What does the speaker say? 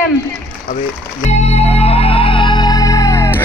अबे।